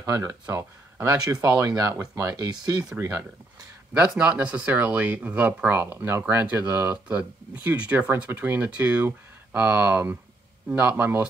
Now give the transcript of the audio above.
So I'm actually following that with my AC300. That's not necessarily the problem. Now, granted, the huge difference between the two, not my most